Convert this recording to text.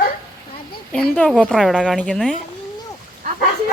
എന്തോ കോപ്രാ ഇവിടെ കാണിക്കുന്നേ.